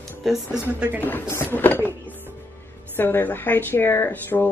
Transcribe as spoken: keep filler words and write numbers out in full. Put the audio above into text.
This is what they're gonna use for our babies. So there's a high chair, a stroller.